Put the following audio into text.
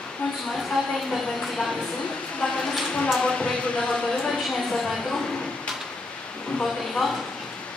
Mulțumesc. Alte intervenții dacă sunt. Dacă nu, supun la vot proiectul de hotărâre. Cine este pentru? Împotrivă?